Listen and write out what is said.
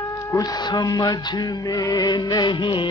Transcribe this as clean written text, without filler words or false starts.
कुछ समझ में नहीं।